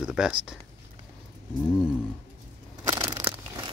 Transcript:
Are the best. Mmm.